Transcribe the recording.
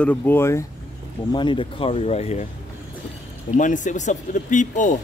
Little boy, Bomani Dakari right here. Bomani, say what's up to the people.